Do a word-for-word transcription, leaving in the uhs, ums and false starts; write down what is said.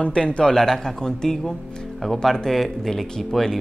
Contento de hablar acá contigo. Hago parte del equipo de